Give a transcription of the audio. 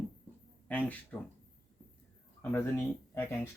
Angstrom. আমরা জানি এক অ্যাংস্ট্রম।